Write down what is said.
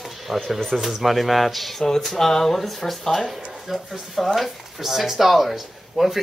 Watch this is his money match. So it's, what is first five? Yeah, first to five for $6. One for